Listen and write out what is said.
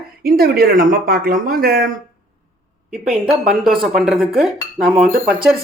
இந்த வீடியோவில் நம்ம பார்க்கலாம் வாங்க. இப்போ இந்த பன் தோசை பண்ணுறதுக்கு நாம் வந்து பச்சரிசி.